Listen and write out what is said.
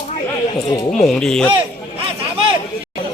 โอ้โหโหม่งดีครับ